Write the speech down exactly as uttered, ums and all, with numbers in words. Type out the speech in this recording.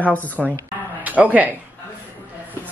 The house is clean. Okay.